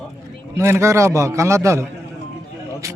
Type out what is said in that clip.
నువ్వు వెనకకు రా బా, కళ్ళద్దాలు.